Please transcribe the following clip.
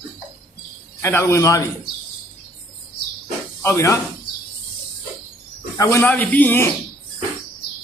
အဲ့ဒါဝင်သွားပြီဟုတ်ပြီနော်။အဝင်သွားပြီပြီးရင်။